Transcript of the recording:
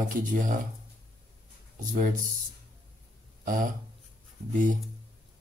Aqui de A, os vértices A, B.